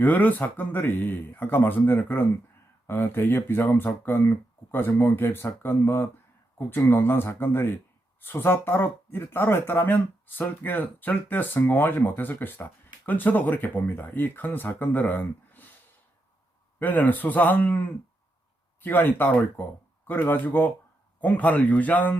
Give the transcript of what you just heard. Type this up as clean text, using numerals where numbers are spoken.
여러 사건들이 아까 말씀드린 그런 대기업 비자금 사건, 국가정보원 개입 사건, 뭐 국정농단 사건들이 수사 따로 했더라면 절대, 절대 성공하지 못했을 것이다. 그건 저도 그렇게 봅니다. 이 큰 사건들은 왜냐하면 수사한 기관이 따로 있고 그래가지고 공판을 유지하는.